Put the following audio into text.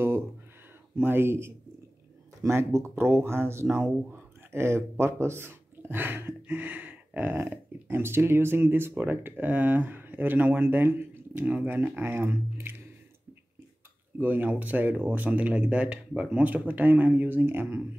So my MacBook Pro has now a purpose. I'm still using this product every now and then when I am going outside or something like that, but most of the time I'm using